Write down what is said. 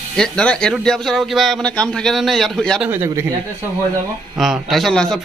এই দাদা, এইটোত দিয়াৰ পিছত আৰু কিবা মানে কাম থাকেনে নে ইয়াতে হৈ যায় গোটেইখিনি? ইয়াতে চব হৈ যাব। অঁ, তাৰপিছত লাষ্টত।